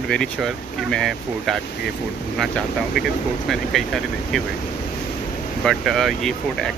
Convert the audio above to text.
Very sure कि मैं fort आके फोर्ट घूमना चाहता हूँ, because forts मैंने कई सारे देखे हुए हैं, बट ये फोर्ट।